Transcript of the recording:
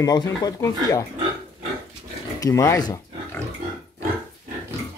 Animal você não pode confiar. Que mais, ó.